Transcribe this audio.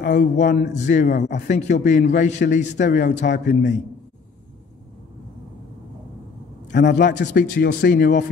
010. I think you're being racially stereotyping me. And I'd like to speak to your senior officer.